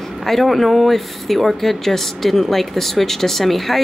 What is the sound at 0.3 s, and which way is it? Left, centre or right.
Speech, centre.